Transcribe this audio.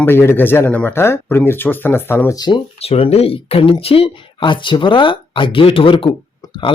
97 గజాలు అన్నమాట. ఇప్పుడు మీరు చూస్తున్న స్థలం వచ్చి చూడండి, ఇక్కడి నుంచి ఆ చివర ఆ గేటు వరకు.